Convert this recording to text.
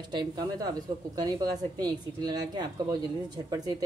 Time कम है तो आप इसको कुकर नहीं पका सकते हैं, एक सीटी लगा के आपका बहुत जल्दी से झटपट से।